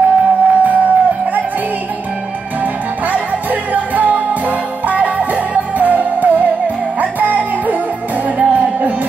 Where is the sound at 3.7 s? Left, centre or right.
Right.